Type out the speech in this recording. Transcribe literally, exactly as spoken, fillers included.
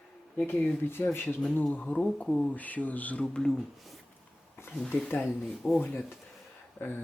Як я і обіцяв ще з минулого року, що зроблю детальний огляд.